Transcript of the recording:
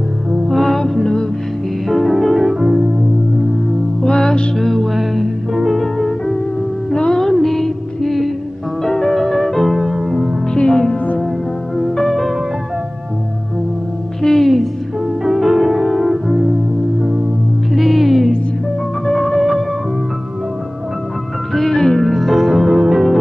Have no fear, brush away lonely tears. Please, please, please, please.